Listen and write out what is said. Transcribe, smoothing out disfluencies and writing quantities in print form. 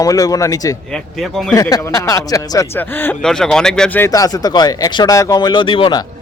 হইলে হইব না নিচে? এক টাকা কম হইলে আবার না। আচ্ছা, দর্শক, অনেক ব্যবসায়ী তো আছে তো কয় 100 টাকা কম হইলেও দিব না।